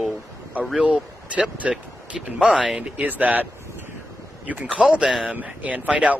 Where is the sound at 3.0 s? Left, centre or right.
Right.